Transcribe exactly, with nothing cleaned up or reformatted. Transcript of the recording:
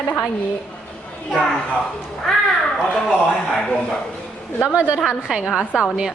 ไหมคะอย่างนี้ ยังครับ เพราะต้องรอให้หายบวมก่อน แล้วมันจะทันแข่งเหรอคะเสาร์เนี่ย